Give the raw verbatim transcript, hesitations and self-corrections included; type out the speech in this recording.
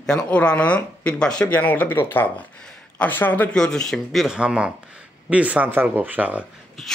Yəni oranın bir başı, yəni orada bir otaq var. Aşağıda gördüyünüz kimi bir hamam, bir sanitar qovşağı, iki.